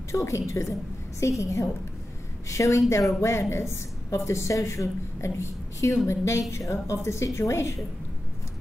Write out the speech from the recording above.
Talking to them, seeking help, showing their awareness of the social and human nature of the situation.